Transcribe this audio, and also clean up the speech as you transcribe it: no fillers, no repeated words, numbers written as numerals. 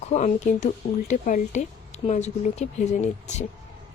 আমি কিন্তু উল্টে পাল্টে মাছগুলোকে ভেজে নিচ্ছি।